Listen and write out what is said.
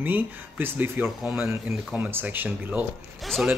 Me, please leave your comment in the comment section below. So let